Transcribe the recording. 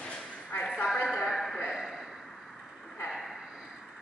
All right, stop right there. Good. Okay.